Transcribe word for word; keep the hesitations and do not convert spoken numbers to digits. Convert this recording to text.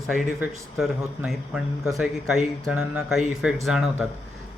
Side effects तर होत नाहीत, पण कसं आहे की काही जणांना काही इफेक्ट जाणवतात.